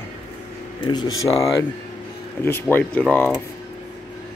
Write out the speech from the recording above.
Here's the side. I just wiped it off.